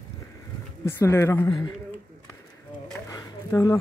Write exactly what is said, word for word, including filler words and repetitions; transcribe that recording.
বিসমিল্লাহির রহমানির রহিম। এটা হলো।